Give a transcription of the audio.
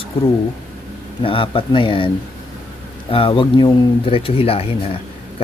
Screw na apat na yan, wag nyong diretso hilahin ha.